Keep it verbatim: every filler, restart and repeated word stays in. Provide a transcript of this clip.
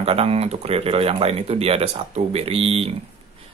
Kadang untuk reel-reel yang lain itu dia ada satu bearing.